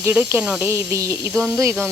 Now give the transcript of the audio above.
ಗಿಡಕ್ಕೆ ನೋಡಿ, ಇದೊಂದು.